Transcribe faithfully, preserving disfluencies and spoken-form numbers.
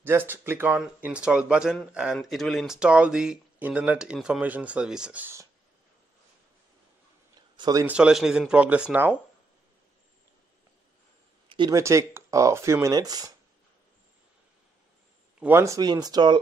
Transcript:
Just click on install button and it will install the Internet Information Services. So the installation is in progress now. It may take a few minutes. Once we install